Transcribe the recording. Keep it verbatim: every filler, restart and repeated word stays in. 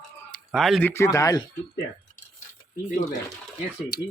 હાલ દીક્ષિત, હાલ. સિત્તેર, પંચોતેર, એંસી.